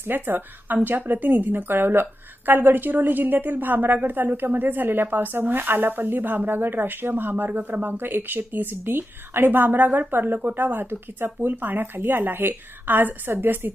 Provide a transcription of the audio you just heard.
असल्याचं आमच्या प्रतिनिधीनं कळवलं. काल गडचिरोली जिल्ह्यातील भामरागड तालुक्यामध्ये झालेल्या पावसामुळे आलापल्ली भामरागड राष्ट्रीय महामार्ग क्रमांक 130D आणि भामरागड पर्लकोटा वाहतुकीचा पूल पाण्याखाली आला आहे. आज सद्यस्थिती.